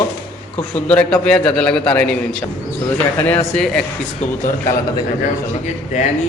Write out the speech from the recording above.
খুব সুন্দর একটা পেয়ার, যাদের লাগবে তারাই নেবেন ইনশাআল্লাহ। তো দর্শক, এখানে আছে এক পিস কবুতর, কালারটা দেখেন। এটা হচ্ছে গিয়ে ড্যানি।